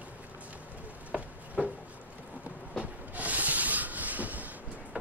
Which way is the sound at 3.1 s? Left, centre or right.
Right.